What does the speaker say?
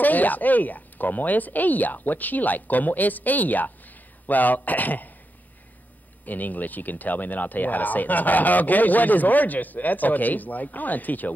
Ella? Es ella? ¿Cómo es ella? What's she like? ¿Cómo es ella? Well, in English you can tell me, and then I'll tell you how to say it in Spanish. Okay, she's gorgeous. That's what she's like. I want to teach you.